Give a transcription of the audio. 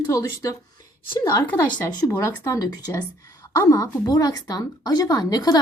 Oluştu. Şimdi arkadaşlar şu borakstan dökeceğiz. Ama bu borakstan acaba ne kadar